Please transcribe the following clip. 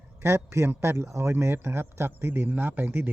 แค่เพียง 800 เมตรนะครับ จากที่ดินหน้าแปลงที่ดิน